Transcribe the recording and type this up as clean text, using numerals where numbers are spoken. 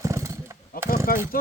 Aka kaito.